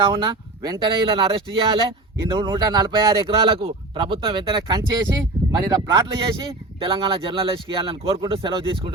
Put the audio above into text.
ఉన్నా వెంటనే ఇలా అరెస్ట్ చేయాలి. ఈ 146 ఎకరాలకు ప్రభుత్వం వెంటనే కంచేసి మరి ఇలా ప్లాట్లు చేసి తెలంగాణ జర్నలిస్ట్ చేయాలని కోరుకుంటూ సెలవు తీసుకుంటున్నాను.